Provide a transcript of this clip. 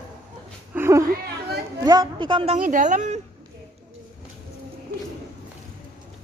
Ya, dikantongi dalam.